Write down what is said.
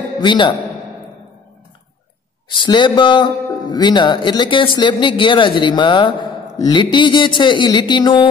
વિના, સ્લેબ વિના એટલે કે સ્લેબની ગેરહાજરીમાં લીટી જે છે એ લીટીનો.